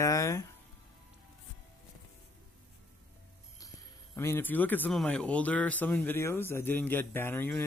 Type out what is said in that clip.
I mean, if you look at some of my older summon videos, I didn't get banner unit.